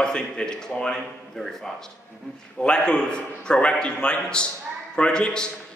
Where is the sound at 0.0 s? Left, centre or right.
Centre.